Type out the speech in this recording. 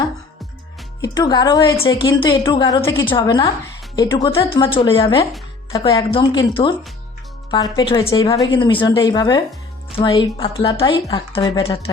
একটু গাঢ় হয়েছে, কিন্তু একটু গাঢ়তে কিছু হবে না, এটুকুতে তোমার চলে যাবে। দেখো একদম কিন্তু পারফেক্ট হয়েছে। এইভাবে কিন্তু মিশ্রণটা এইভাবে তোমার এই পাতলাটাই রাখতে হবে ব্যাটারটা।